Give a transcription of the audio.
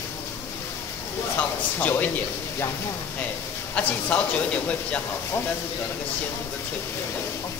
炒久一点，氧化。哎，啊，其实炒久一点会比较好吃，但是可能那个鲜度跟脆度比较好。